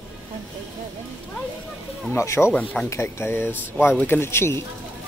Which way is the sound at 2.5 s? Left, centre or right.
Centre.